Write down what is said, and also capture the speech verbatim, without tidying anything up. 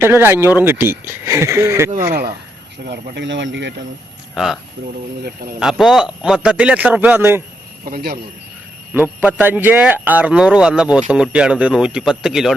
ഒരു അഞ്ഞൂറും കിട്ടി. ഇത് വേറെ ആളാ. പക്ഷെ കറുപ്പട്ട പിന്നെ വണ്ടി കയറ്റാൻ ആ കൂടെ ഒന്ന് കെട്ടാനൊക്കെ. അപ്പോ മൊത്തത്തിൽ എത്ര റുപ്യ വന്ന്? മുപ്പത്തഞ്ച് അറുന്നൂറ്. മുപ്പത്തഞ്ച് അറുന്നൂറ് വന്ന പോത്തും കുട്ടിയാണിത്. നൂറ്റിപ്പത്ത് കിലോ.